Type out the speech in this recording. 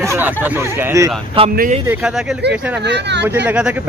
रास्ता सोच के आए। हमने यही देखा था कि लोकेशन हमें, मुझे लगा था कि।